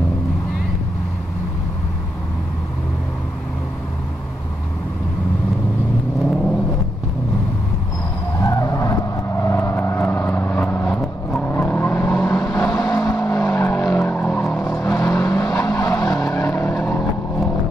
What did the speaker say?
(no speech)